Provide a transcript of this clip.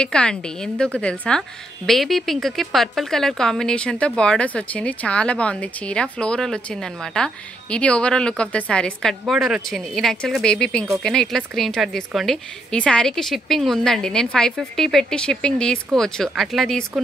అండి. ఎందుకు తెలుసా, బేబీ పింక్కి పర్పుల్ కలర్ కాంబినేషన్తో బార్డర్స్ వచ్చింది. చాలా బాగుంది చీర, ఫ్లోరల్ వచ్చింది అనమాట. ఇది overall look of the saree, skirt border వచ్చింది. ఇది యాక్చువల్గా బేబీ పింక్, ఓకేనా? ఇట్లా స్క్రీన్ షాట్ తీసుకోండి. ఈ శారీకి షిప్పింగ్ ఉందండి. నేను 550 పెట్టి షిప్పింగ్ తీసుకోవచ్చు. అట్లా తీసుకున్న.